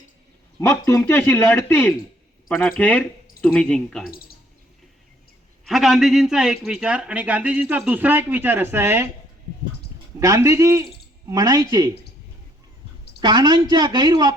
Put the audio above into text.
मग तुमच्याशी लढतील, पण अखेर तुम्ही जिंकाल. हा गांधीजींचा एक विचार. आणि गांधीजींचा दुसरा एक विचार असा आहे, गांधीजी म्हणायचे, कानांच्या गैरवापर.